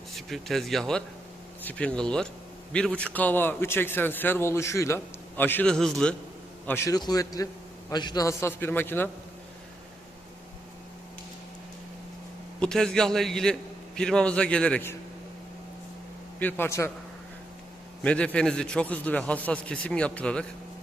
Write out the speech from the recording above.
Tezgah var. Spindle var. 1.5 kV 3 eksen servo oluşuyla aşırı hızlı, aşırı kuvvetli, aşırı hassas bir makine. Bu tezgahla ilgili firmamıza gelerek bir parça MDF'nizi çok hızlı ve hassas kesim yaptırarak.